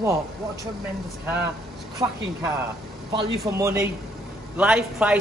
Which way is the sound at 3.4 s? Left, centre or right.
Centre.